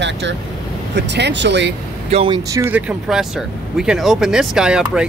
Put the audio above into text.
Potentially going to the compressor. We can open this guy up right